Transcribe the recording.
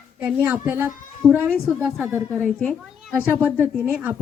त्यांनी आपल्याला पुरावे सुद्धा सादर करायचे. अशा पद्धतीने आपण.